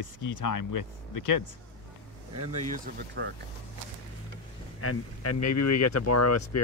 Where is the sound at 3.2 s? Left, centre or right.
Right.